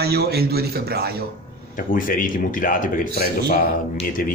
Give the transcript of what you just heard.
E il 2 di febbraio. Per cui feriti, mutilati, perché il freddo fa miete.